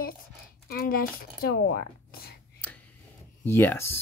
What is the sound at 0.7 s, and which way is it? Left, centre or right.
Speech, left.